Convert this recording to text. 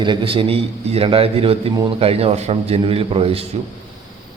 ശനി 2023 കഴിഞ്ഞ വർഷം ജനുവരിയിൽ പ്രവേശിച്ചു.